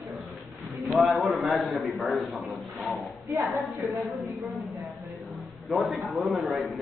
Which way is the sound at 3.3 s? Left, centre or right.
Right.